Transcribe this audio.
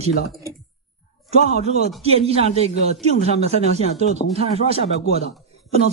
了。装好之后，电机上这个锭子上面三条线都是从碳刷下边过的，不能。